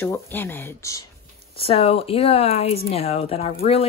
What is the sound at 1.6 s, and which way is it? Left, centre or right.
Speech, left.